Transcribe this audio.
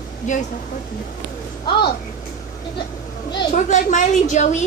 Joey, stop twerking. Oh. Twerk like Miley, Joey.